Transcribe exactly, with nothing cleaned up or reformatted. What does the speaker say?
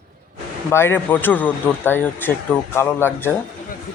বাইরে প্রচুর রোদ্দুর, তাই হচ্ছে একটু কালো লাগছে।